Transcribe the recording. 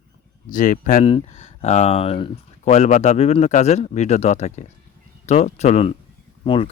যে fan, coil বাঁধা বিভিন্ন কাজের ভিডিও দেওয়া থাকে। তো চলুন মূল।